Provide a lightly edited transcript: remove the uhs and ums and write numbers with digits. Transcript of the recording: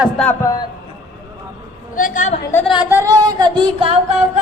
असता आपण. अरे का भांडत राहता रे कधी काव काव?